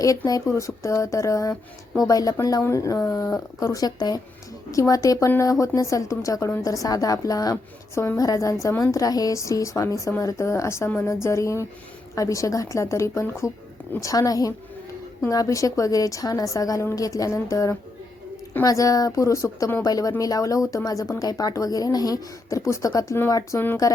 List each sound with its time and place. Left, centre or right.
0.4 s speech: left
2.6 s speech: left
4.7 s speech: left
7.5 s a woman's voice: left
8.2 s speech: left
14.0 s speech: left
19.8 s speech: left
23.5 s a woman's voice: left